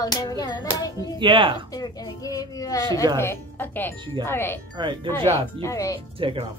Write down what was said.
Never gonna let you Yeah. go. Never gonna give you up. She got it. Okay. She got it. All right. All right, good job. You All right. take it off.